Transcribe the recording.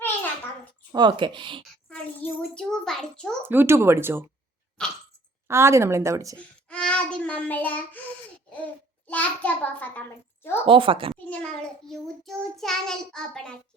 ആക്കാൻ പഠിച്ചു. ഓക്കെ. നമ്മൾ യൂട്യൂബ് പഠിച്ചു. യൂട്യൂബ് പഠിച്ചോ? ആദ്യം നമ്മൾ എന്താ പഠിച്ചത്? ആദ്യം നമ്മൾ ലാപ്ടോപ്പ് ഓഫ് ആക്കാൻ പഠിച്ചു. ഓഫാക്കാൻ. പിന്നെ നമ്മൾ YouTube channel open ആക്കി.